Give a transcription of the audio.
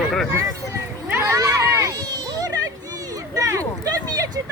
Мурав'ї! Так, хто вміє читати?